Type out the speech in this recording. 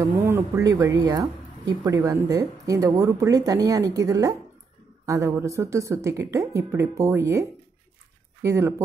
3 புள்ளி வழியாக இப்படி வந்து இந்த ஒரு புள்ளி தனியாக நிற்கிதில்ல, அதை ஒரு சுற்று சுற்றிக்கிட்டு இப்படி போய் இதில்.